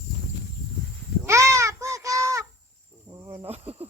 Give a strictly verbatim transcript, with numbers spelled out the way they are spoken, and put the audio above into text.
โอ้เนาะ.